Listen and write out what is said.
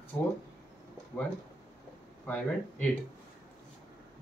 4, 1, 5 and 8.